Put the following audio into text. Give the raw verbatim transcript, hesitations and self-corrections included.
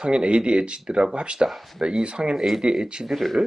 성인 에이디에이치디라고 합시다. 이 성인 에이디에이치디를